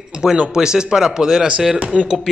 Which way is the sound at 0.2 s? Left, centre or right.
Centre.